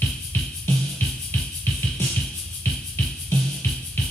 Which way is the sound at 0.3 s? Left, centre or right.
Left.